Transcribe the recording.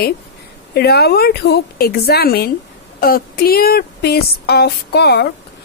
Robert Hooke examined a clear piece of cork.